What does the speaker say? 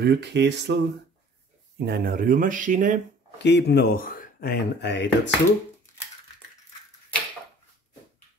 Rührkessel in einer Rührmaschine, gebe noch ein Ei dazu.